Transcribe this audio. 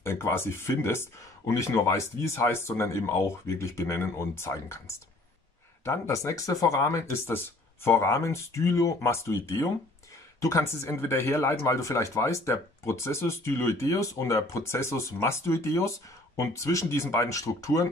quasi findest und nicht nur weißt, wie es heißt, sondern eben auch wirklich benennen und zeigen kannst. Dann das nächste Foramen ist das Foramen stylomastoideum. Du kannst es entweder herleiten, weil du vielleicht weißt, der Processus styloideus und der Processus mastoideus, und zwischen diesen beiden Strukturen